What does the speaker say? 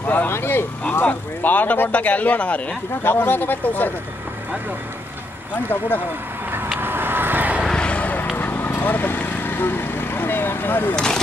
පාරට පොඩ්ඩක් ඇල්ලුවා නම් හරි නේ. දකුණු අත පැත්ත උස්සන්න. අන් දකුණ හරවන්න. පාර පැත්ත. හරි.